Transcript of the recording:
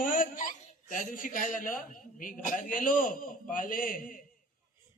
मग त्या दिवशी काय झालं, मी घरात गेलो, पप्पा आले.